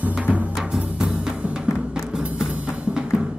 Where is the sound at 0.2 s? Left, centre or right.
Right.